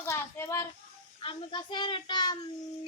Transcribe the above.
গাছ। এবার আম গাছের একটা।